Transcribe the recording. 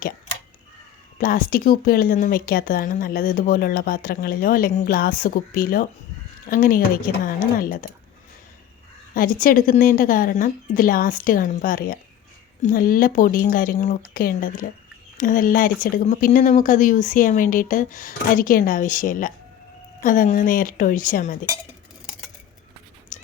Plastic കുപ്പികളിലൊന്നും വെക്കാത്തതാണ് നല്ലത്. ഇതുപോലുള്ള പാത്രങ്ങളിലോ അല്ലെങ്കിൽ ഗ്ലാസ് കുപ്പിയിലോ അങ്ങനെയൊക്കെ വെക്കുന്നതാണ് നല്ലത്. അരിച്ചെടുക്കുന്നതിന്റെ കാരണം ഇത് ലാസ്റ്റ് കാണുമ്പോൾ അറിയാം, നല്ല പൊടിയും കാര്യങ്ങളൊക്കെ ഉണ്ട് അതിൽ. അതെല്ലാം അരിച്ചെടുക്കുമ്പോൾ പിന്നെ നമുക്കത് യൂസ് ചെയ്യാൻ വേണ്ടിയിട്ട് അരിക്കേണ്ട ആവശ്യമില്ല, അതങ്ങ് നേരിട്ട് ഒഴിച്ചാൽ മതി.